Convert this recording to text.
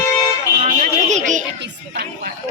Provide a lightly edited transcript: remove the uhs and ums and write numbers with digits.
വാങ്ങാ ചോക്ലേറ്റ്, പിസ്ത.